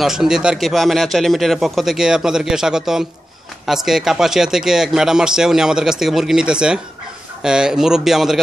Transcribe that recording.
নরসিংদী তার Kiffa manager লিমিটেডের পক্ষ থেকে আপনাদেরকে স্বাগতম। আজকে কাপাসিয়া থেকে এক ম্যাডাম আসছে, উনি আমাদের কাছ থেকে মুরগি নিতেছে। মুরব্বী আমাদের।